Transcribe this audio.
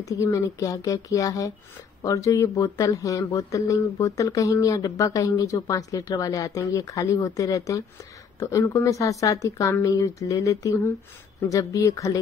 थी कि मैंने क्या क्या किया है। और जो ये बोतल हैं, बोतल नहीं बोतल कहेंगे या डब्बा कहेंगे, जो 5 लीटर वाले आते हैं, ये खाली होते रहते हैं, तो इनको मैं साथ साथ ही काम में यूज ले लेती हूँ। जब भी ये